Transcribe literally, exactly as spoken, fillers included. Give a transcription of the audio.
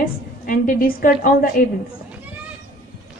And they discard all the evils.